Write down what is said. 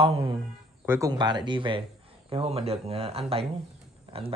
Cuối cùng bà lại đi về. Cái hôm mà được ăn bánh.